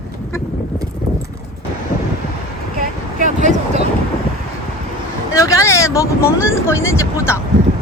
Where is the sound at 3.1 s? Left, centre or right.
Right.